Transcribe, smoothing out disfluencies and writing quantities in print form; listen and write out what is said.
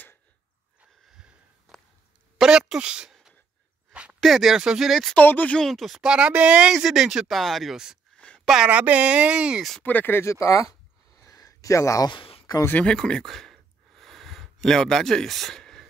Pretos perderam seus direitos todos juntos. Parabéns, identitários! Parabéns por acreditar que é lá, ó. Cãozinho vem comigo. Lealdade é isso.